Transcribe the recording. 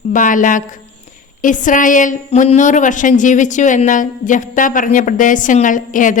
Balak. Israel 300 വർഷം ജീവിച്ചു എന്ന് ജഫ്ത പറഞ്ഞ പ്രദേശങ്ങൾ ഏതെല്ലാം?